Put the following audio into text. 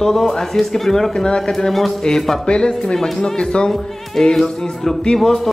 Todo, así es que primero que nada acá tenemos papeles que me imagino que son los instructivos.